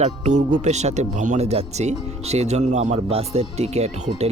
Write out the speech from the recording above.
Tour গ্রুপের সাথে ভ্রমণে যাচ্ছি, সেজন্য আমার বাসের টিকিট, হোটেল।